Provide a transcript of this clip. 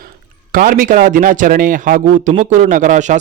ಕಾರ್ಮಿಕರ ದಿನಾಚರಣೆ ಹಾಗೂ ತುಮಕೂರು ನಗರ.